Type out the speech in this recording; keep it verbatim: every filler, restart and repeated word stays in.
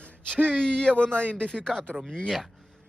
Чи є вона ідентифікатором? Ні.